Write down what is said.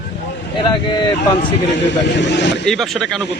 এর আগে পান সিগারেটের ব্যবসা করতাম। আর এই ব্যবসাটা কেন করতে?